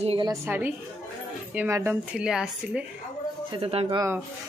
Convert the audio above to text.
ହେଇଗଲା ଶାଢ଼ୀ। ଏ ମ୍ୟାଡ଼ାମ୍ ଥିଲେ, ଆସିଲେ। ସେ ତ ତାଙ୍କ।